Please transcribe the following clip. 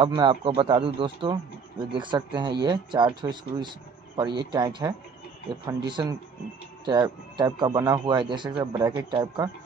अब मैं आपको बता दूं दोस्तों, ये देख सकते हैं ये 4 ठो स्क्रू इस पर ये टाइट है। ये फाउंडेशन टाइप का बना हुआ है, देख सकते हैं ब्रैकेट टाइप का।